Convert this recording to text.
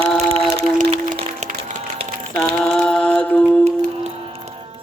Sadhu, sadhu.